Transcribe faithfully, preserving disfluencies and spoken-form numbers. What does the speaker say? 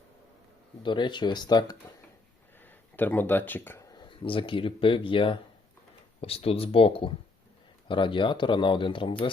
До речі, ось так термодатчик закріпив я ось тут збоку радіатора на один транзистор.